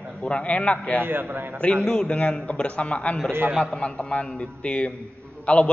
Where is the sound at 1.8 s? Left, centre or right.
Centre.